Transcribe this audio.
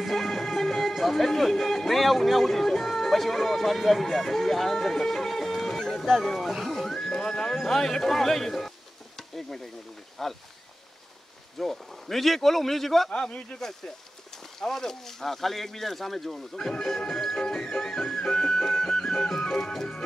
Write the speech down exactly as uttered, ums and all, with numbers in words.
એટલું જ. નહીં આવું ત્યાં સુધી છે. પછી ઓલો સોરી આવી જાય, પછી આ અંદર કરશે. હા, એ લટકું ભૂલાઈ ગયું. એક મિનિટ, એક મિનિટ, ઊભી. હાલ જો મ્યુઝિક, ઓલું મ્યુઝિક હો. હા, મ્યુઝિક જ છે, આવા દો. હા, ખાલી એકબીજાને સામે જ જોવાનું છે.